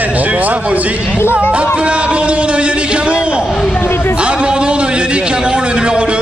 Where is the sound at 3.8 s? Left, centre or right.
Left.